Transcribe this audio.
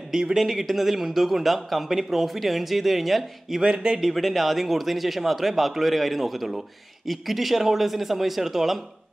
Dividend കിട്ടുന്നതിൽ മുൻതൂക്കം ഉണ്ടാകും. Company profit earn ചെയ്ത് കഴിഞ്ഞാൽ ഇവരുടെ ഡിവിഡൻഡ് ആദ്യം കൊടുത്തതിന് ശേഷം മാത്രമേ ബാക്കിയുള്ളവരുടെ കാര്യം നോക്കത്തുള്ളൂ. ഇക്വിറ്റി ഷെയർ ഹോൾഡേഴ്സിനെ സംബന്ധിച്ചിടത്തോളം